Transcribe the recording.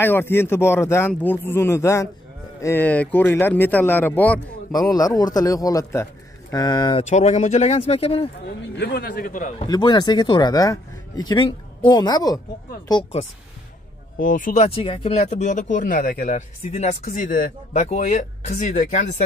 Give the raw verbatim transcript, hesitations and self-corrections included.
Tayyor tenti boridan, bort uzunidan e, ko'ringlar, metallari bor, balonlari o'rtalay holatda. E, chorvaga mo'ljallagansizmi aka buni? Любой narsaga turadi. Любой narsaga ketaveradi, ha? ikki ming o'n ha bu? to'qqiz. Xo'p, suv datchik, akkumulyator bu yoqda ko'rinadi akalar. Сиденья si qiziydi, боковой qiziydi, konditsioner.